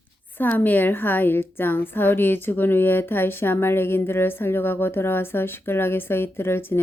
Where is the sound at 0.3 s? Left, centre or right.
Left.